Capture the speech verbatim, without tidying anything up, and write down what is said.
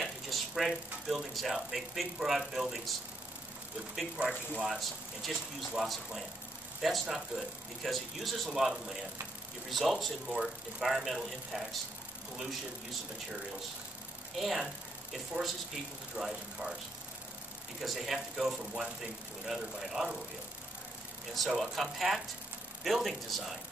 To just spread buildings out, make big, broad buildings with big parking lots, and just use lots of land. That's not good because it uses a lot of land, it results in more environmental impacts, pollution, use of materials, and it forces people to drive in cars because they have to go from one thing to another by automobile. And so a compact building design.